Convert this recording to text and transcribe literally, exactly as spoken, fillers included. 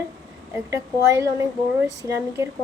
একটা কয়েল অনেক বড় সিরামিকের।